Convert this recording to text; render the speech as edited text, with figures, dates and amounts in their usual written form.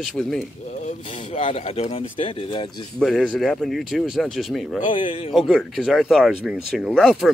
With me? I don't understand it. I just. But has it happened to you too? It's not just me, right? Oh, yeah. Oh, good, because I thought I was being singled out for a